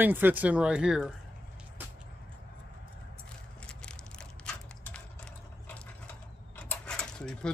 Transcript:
Ring fits in right here. So you put